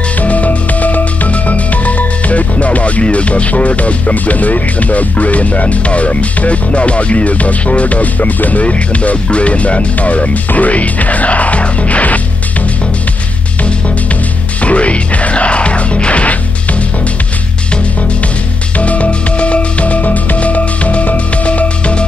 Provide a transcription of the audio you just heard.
Technology is a sort of combination of brain and arm. Technology is a sort of combination of brain and arm. Brain and arm. Brain and arm.